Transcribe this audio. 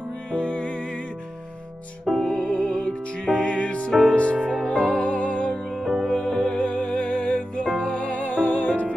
Took Jesus far away that.